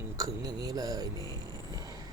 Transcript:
ขึงอย่างนี้เลยนี่